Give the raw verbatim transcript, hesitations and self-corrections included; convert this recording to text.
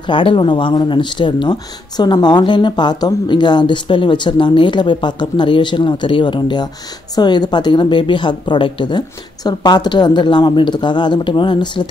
Cradle ஒன்று வாங்கணும்னு நினச்சிட்டே இருந்தோம். ஸோ நம்ம ஆன்லைன்லேயும் பார்த்தோம், இங்கே டிஸ்பிளேலையும் வச்சுருந்தாங்க. நேரில் போய் பார்க்கப்ப நிறைய விஷயங்கள் நமக்கு தெரிய வரும் இல்லையா? ஸோ இது பார்த்தீங்கன்னா பேபி ஹக் ப்ராடக்ட் இது. ஸோ பார்த்துட்டு வந்துடலாம் அப்படின்றதுக்காக. அது மட்டும் இல்லாமல் இன்னும் சில.